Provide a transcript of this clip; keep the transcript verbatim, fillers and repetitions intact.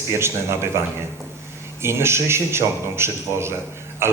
Bezpieczne nabywanie. Inszy się ciągną przy dworze.